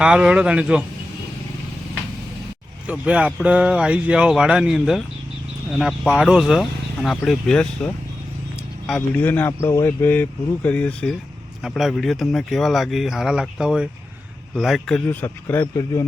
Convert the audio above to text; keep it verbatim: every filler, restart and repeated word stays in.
સારું હેડો તાણી જો. તો ભાઈ, આપણે આવી ગયા હો વાડાની અંદર અને આ પાડો છે અને આપણી ભેંસ છે. આ વિડીયોને આપણે હોય ભાઈ પૂરું કરીએ છીએ. આપણા વિડીયો તમને કેવા લાગે, સારા લાગતા હોય લાઈક કરજો, સબસ્ક્રાઈબ કરજો.